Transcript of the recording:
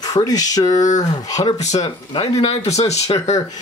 Pretty sure, 100%, 99% sure